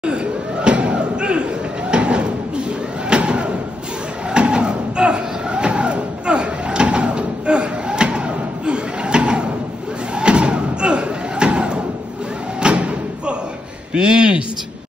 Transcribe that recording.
Beast.